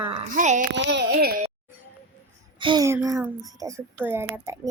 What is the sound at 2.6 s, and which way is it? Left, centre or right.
Speech, centre.